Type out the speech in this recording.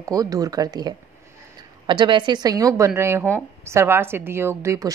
को दूर करती है। और जब ऐसे संयोग बन रहे हों, सर्वार्थ सिद्धि योग, द्विपुष्कर।